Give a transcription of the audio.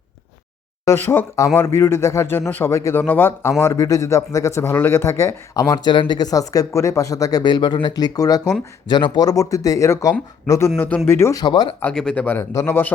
দর্শক, আমার ভিডিওটি দেখার জন্য সবাইকে ধন্যবাদ। আমার ভিডিও যদি আপনাদের কাছে ভালো লেগে থাকে, আমার চ্যানেলটিকে সাবস্ক্রাইব করে পাশে থাকা বেল বাটনে ক্লিক করে রাখুন, যেন পরবর্তীতে এরকম নতুন নতুন ভিডিও সবার আগে পেতে পারেন। ধন্যবাদ।